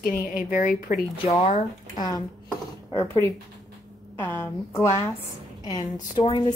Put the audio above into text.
Getting a very pretty jar or a pretty glass and storing this.